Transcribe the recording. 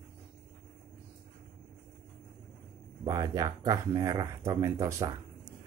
Bajakah merah tomentosa.